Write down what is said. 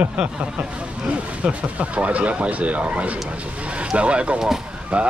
看还是较歹势啦，歹势歹势。来，我来讲吼，来。